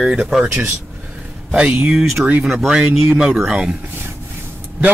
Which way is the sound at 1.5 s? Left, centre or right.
Centre.